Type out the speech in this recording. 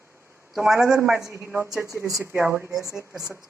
तुम्हाला जर माझी ही लोणच्याची रेसिपी आवडली असेल तर.